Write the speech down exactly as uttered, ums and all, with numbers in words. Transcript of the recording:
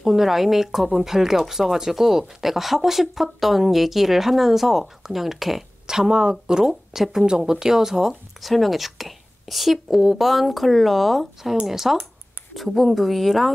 오늘 아이 메이크업은 별게 없어가지고 내가 하고 싶었던 얘기를 하면서 그냥 이렇게 자막으로 제품 정보 띄워서 설명해줄게. 십오 번 컬러 사용해서 좁은 부위랑